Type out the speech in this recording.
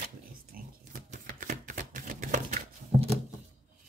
Please, thank you.